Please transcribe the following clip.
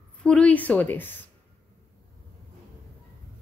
古いそうです。